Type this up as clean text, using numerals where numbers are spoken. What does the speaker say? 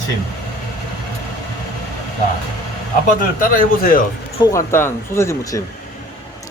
자, 아빠들 따라 해보세요. 초간단 소세지 무침.